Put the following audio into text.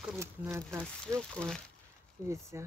Крупная, да, свекла. Видите,